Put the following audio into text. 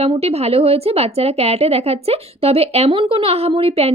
মোটামুটি ভালো হয়েছে, বাচ্চারা ক্যারাটে দেখাচ্ছে। তবে এমন কোনো আহামরি।